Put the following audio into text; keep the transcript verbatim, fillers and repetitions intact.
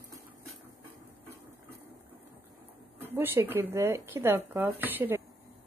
Bu şekilde iki dakika pişirelim.